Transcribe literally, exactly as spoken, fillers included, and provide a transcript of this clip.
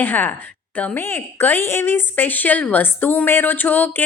હા, તમે કઈ એવી સ્પેશિયલ વસ્તુ ઉમેરો છો કે?